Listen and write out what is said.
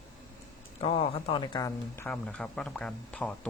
ก็ขั้นตอนในการทำนะครับ ก็ทำการถอดตัว